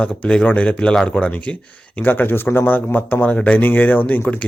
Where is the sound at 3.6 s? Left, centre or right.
Left.